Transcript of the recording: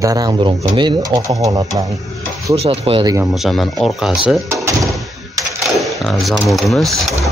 Darang durang qilmaydi. Orqa holatlarni ko'rsatib qo'yadigan bo'lsam, mana orqasi, zamogimiz.